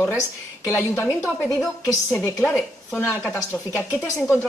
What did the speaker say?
Torres, que el ayuntamiento ha pedido que se declare zona catastrófica. ¿Qué te has encontrado?